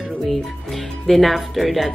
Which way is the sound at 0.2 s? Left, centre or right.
Centre.